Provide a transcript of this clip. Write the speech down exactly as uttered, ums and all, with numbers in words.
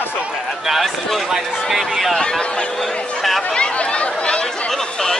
Not so bad. Nah, this is really light. This is maybe uh, half my balloons. Half of them? Yeah, there's a little tug.